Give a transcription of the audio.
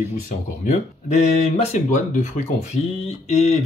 Goûts, c'est encore mieux. Une macédoine de fruits confits et